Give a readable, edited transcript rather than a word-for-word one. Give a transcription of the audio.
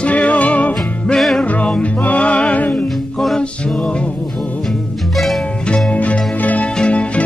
Me rompa el corazón.